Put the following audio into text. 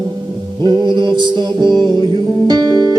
Удвох з тобою.